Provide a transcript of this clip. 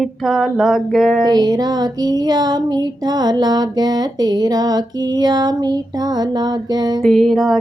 मीठा लागे। तेरा किया मीठा लागे, तेरा किया मीठा लागे। तेरा।